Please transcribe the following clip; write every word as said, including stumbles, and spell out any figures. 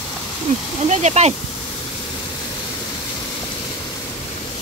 Ừ, anh cho chị bay.